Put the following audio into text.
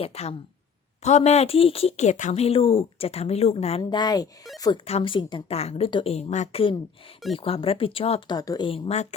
ยจทำ พ่อแม่ที่ขี้เกียจทำให้ลูกจะทำให้ลูกนั้นได้ฝึกทำสิ่งต่างๆ ด้วยตัวเองมากขึ้น มีความรับผิดชอบต่อตัวเองมาก